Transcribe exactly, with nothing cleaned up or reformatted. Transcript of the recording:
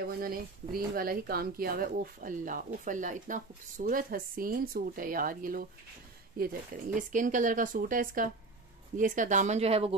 वो इन्होंने ग्रीन वाला ही काम किया हुआ है। उफ अल्लाह, उफ अल्लाह, इतना खूबसूरत हसीन सूट है यार। ये लो, ये चेक करें, ये स्किन कलर का सूट है इसका। ये इसका दामन जो है वो।